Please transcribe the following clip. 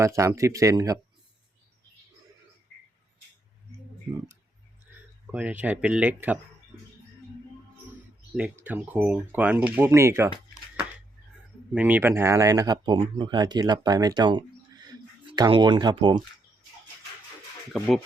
30 เซนครับ ก็จะใช้เป็นเหล็กครับ เหล็กทำโครงก่อนบุบๆนี่ก็ ไม่มีปัญหาอะไรนะครับผมลูกค้าที่รับไปไม่ต้อง กังวลครับผม ก็บุบ